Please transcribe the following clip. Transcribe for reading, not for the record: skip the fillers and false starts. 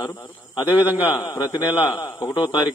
అదేవిధంగా ప్రతి నెల 1వ తారీఖు.